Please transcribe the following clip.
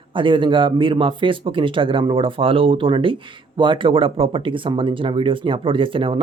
అదేవిధంగా మీరు మా ఫేస్బుక్, ఇన్స్టాగ్రామ్ను కూడా ఫాలో అవుతుండండి. వాటిలో కూడా ప్రాపర్టీకి సంబంధించిన వీడియోస్ని అప్లోడ్ చేస్తూనే ఉన్నాం.